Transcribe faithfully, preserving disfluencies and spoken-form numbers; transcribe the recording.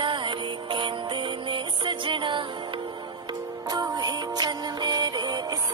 सारे कहंदे ने सजना तू ही चन मेरे।